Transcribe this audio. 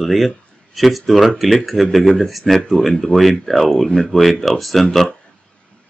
ديت. Shift و right click هيبدا يجيب لك snap to end point أو ال mid point أو ال center.